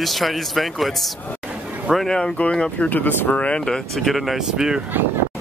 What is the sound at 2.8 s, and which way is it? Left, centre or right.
Speech, left.